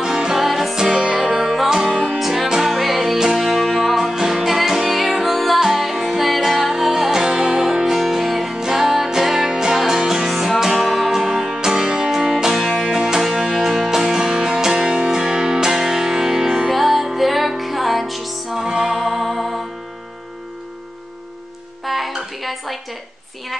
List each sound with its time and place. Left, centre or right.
0.0 s music: centre
0.4 s music: centre
1.9 s music: right
2.1 s music: centre
18.6 s music: centre
21.8 s music: centre
22.4 s dishes: centre